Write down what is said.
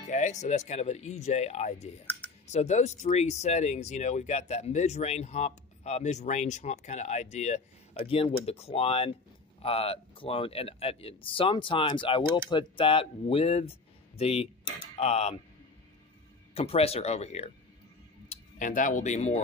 Okay, so that's kind of an eJay idea. So those three settings, you know, we've got that mid-range hump kind of idea, again with the Klon clone. And sometimes I will put that with the compressor over here, and that will be more.